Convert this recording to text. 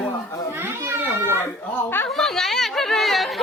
မီးသွေးနဲ့ဟိုဟာ အာမ900ထထရ။